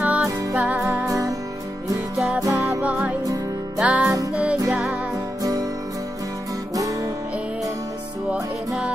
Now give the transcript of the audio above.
Pään, ikävä vain tänne jää, kun en sua enää.